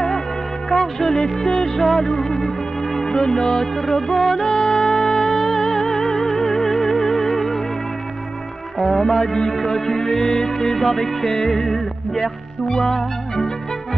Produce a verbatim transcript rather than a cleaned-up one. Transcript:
Car je l'étais jaloux de notre bonheur. On m'a dit que tu étais avec elle hier soir.